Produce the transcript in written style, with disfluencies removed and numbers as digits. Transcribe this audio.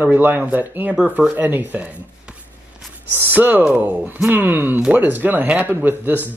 To rely on that amber for anything. So, what is going to happen with this